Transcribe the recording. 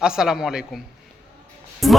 আসসালামু আলাইকুম।